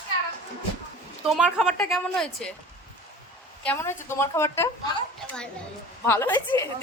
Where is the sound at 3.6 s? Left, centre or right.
Centre.